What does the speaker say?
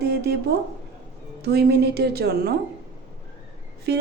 দিয়ে দিব 2 মিনিটের জন্য। ফিরে।